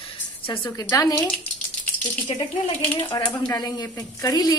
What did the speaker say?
सरसों के दाने जो कि चटकने लगे हैं। और अब हम डालेंगे अपने करी।